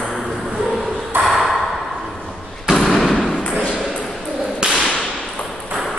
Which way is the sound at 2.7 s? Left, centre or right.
Centre.